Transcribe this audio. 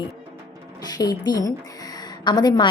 সেই দিন আমাদের।